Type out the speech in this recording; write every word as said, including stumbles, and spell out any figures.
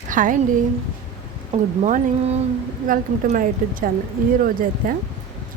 Hi అండి, good morning, welcome to my YouTube channel. ఈరోజైతే.